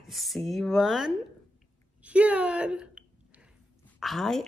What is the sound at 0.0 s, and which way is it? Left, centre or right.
A woman's voice, centre.